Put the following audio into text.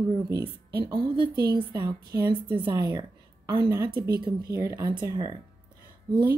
Rubies, and all the things thou canst desire, are not to be compared unto her. Lay